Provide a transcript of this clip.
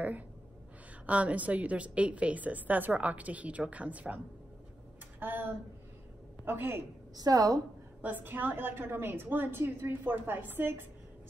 And so there's 8 faces. That's where octahedral comes from. Okay, so let's count electron domains. 1, 2, 3, 4, 5, 6,